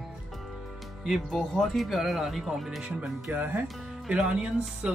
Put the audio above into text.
ये बहुत ही प्यारा रानी कॉम्बिनेशन बन के आया है। ईरानियन।